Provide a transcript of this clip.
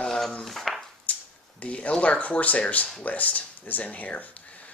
The Eldar Corsairs list is in here.